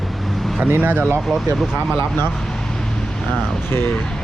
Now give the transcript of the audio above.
คันนี้น่าจะล็อกรถเตรียมลูกค้ามารับเนาะ โอเค